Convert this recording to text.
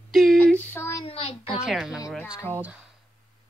It's so in my I can't remember what it's called.